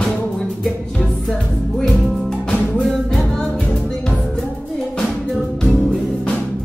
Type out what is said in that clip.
Go and get yourself some wings. You will never get things done if you don't do it.